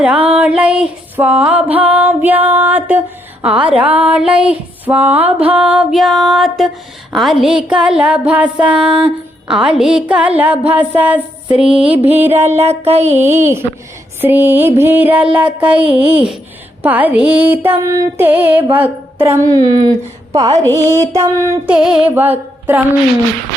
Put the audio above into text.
ఆరాళైః స్వాభావ్యాత్ ఆరాళైః స్వాభావ్యాత్ అలికలభస అలికలభస శ్రీభిరలకైః శ్రీభిరలకైః పరీతం తే వక్త్రం పరీతం తే వక్త్రం.